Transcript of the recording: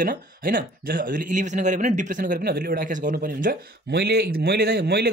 होइन। जस्तो हजुरले इलिभेसन गरे पनि डिप्रेसन गरे पनि हजुरले एउटा केस गर्नुपर्ने हुन्छ। मैले।